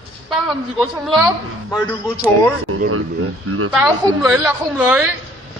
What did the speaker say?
Tao làm gì có trong lớp. Mày đừng có chối. Tao không lấy là không lấy.